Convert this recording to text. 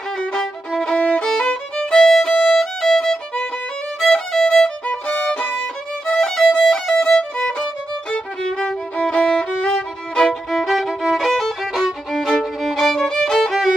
(no speech)